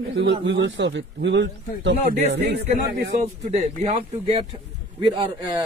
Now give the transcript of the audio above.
We will solve it. We will talk. No, these things cannot be solved today. We have to get with our.